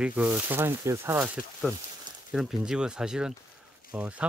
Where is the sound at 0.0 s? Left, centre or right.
Centre.